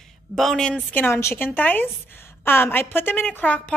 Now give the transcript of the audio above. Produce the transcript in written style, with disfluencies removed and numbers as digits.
Bone-in, skin-on chicken thighs. I put them in a crock pot.